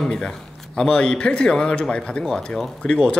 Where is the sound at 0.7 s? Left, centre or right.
Centre.